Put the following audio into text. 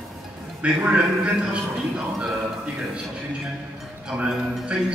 美国人跟他所领导的一个小圈圈，他们非。